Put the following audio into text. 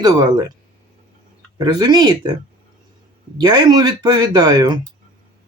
Розумієте? Я йому відповідаю.